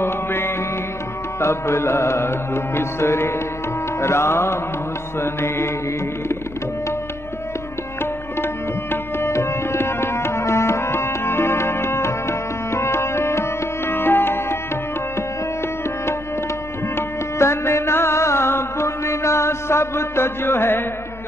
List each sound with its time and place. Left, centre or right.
0.0 s music: left
8.9 s tabla: left
16.9 s music: left